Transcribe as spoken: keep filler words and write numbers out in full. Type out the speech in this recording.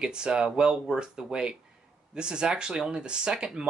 It's uh, well worth the wait. This is actually only the second